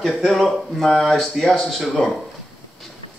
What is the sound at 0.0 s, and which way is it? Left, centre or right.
Speech, centre.